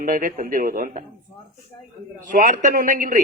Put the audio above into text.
ತಂದಿರೋದು ಅಂತ. ಸ್ವಾರ್ಥನ ಅನ್ನಂಗಿಲ್ರಿ.